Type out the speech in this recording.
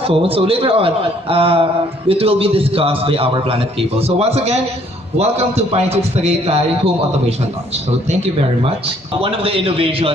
Phone. So later on, it will be discussed by our Planet Cable. So once again, welcome to Pine Suites Tagaytay Home Automation Launch. So thank you very much. One of the innovations